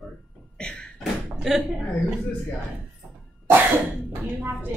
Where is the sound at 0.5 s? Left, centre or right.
Centre.